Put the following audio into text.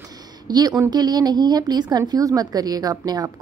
ये उनके लिए नहीं है, प्लीज़ कंफ्यूज मत करिएगा अपने आप को।